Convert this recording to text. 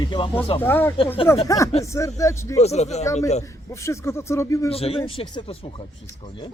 Ja mam to samo. Tak, pozdrawiamy serdecznie, Pozdrawiamy, tak. bo wszystko to, co robimy, robimy. Że im się chce to słuchać wszystko, nie?